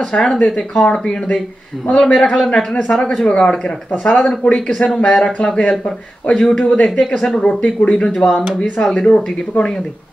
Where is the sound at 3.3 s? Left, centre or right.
Left.